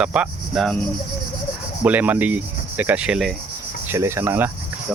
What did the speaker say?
Tapak dan boleh mandi dekat chalet. Chalet sana lah.